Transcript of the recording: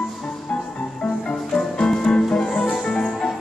(no speech)